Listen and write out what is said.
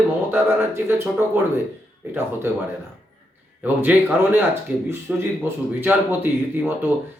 মমতা ব্যানার্জিকে ছোট করবে, এটা হতে পারে না। এবং যে কারণে আজকে বিশ্বজিৎ বসু বিচারপতি রীতিমতো